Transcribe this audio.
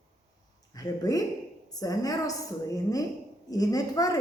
Гриби – це не рослини і не тварини.